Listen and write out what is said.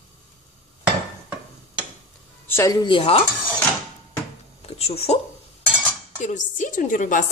شعلوا ليها كتشوفوا، ديروا الزيت ونديروا البصل.